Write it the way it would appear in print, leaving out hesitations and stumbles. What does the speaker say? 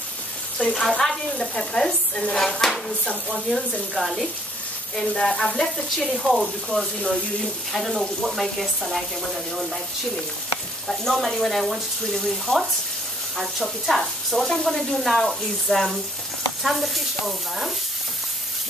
So I'll add in the peppers, and then I'll add in some onions and garlic. And I've left the chili whole because, you know, I don't know what my guests are like and whether they all like chili. But normally when I want it really, really hot, I'll chop it up. So what I'm going to do now is turn the fish over.